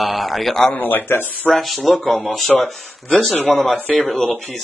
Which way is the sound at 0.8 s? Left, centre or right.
Left.